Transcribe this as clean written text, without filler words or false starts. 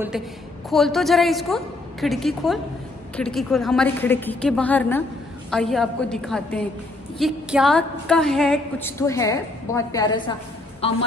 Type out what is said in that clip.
बोलते। खोल तो जरा इसको, खिड़की खोल, खिड़की खोल। हमारी खिड़की के बाहर ना, आइए आपको दिखाते हैं ये क्या का है, कुछ तो है बहुत प्यारा सा।